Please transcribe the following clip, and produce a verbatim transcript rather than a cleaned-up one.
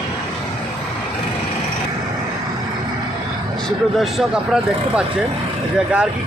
সুপ্রিয় দর্শক, আপনারা দেখতে পাচ্ছেন যে গার্গী।